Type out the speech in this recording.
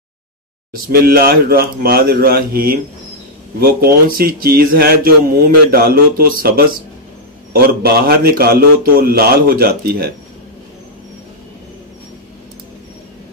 बिस्मिल्लाहिर्रहमानिर्रहीम। वो कौन सी चीज़ है जो मुंह में डालो तो सब्ज़ और बाहर निकालो तो लाल हो जाती है?